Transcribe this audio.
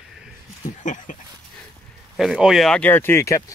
And, oh yeah, I guarantee he kept